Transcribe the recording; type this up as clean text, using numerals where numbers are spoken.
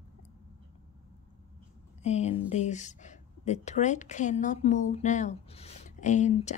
And the thread cannot move now. And